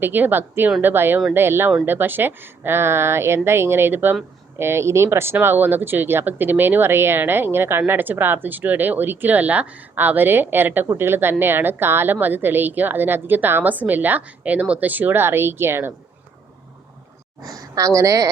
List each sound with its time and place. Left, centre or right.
0.0 s a woman's voice: right
17.4 s a woman's voice: right